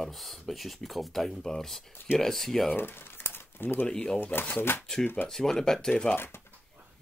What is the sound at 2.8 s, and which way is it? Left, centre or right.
Crumpling, left.